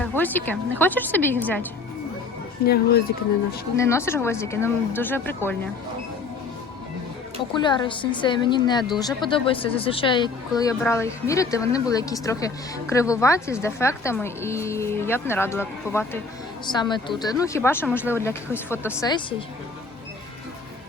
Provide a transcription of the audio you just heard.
Гвоздики? Не хочеш собі їх взяти? Я гвоздики не ношу. Не носиш гвоздики? Ну, дуже прикольні. Окуляри в Сінсей мені не дуже подобаються. Зазвичай, коли я брала їх міряти, вони були якісь трохи кривуваті, з дефектами, і я б не радила купувати саме тут. Ну, хіба що, можливо, для якихось фотосесій.